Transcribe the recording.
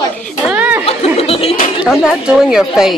I'm not doing your face.